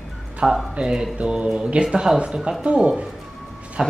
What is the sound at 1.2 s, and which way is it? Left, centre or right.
Mantra, right.